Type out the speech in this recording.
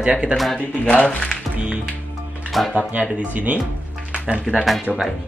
Ya, kita nanti tinggal di bathtubnya ada di sini dan kita akan coba ini.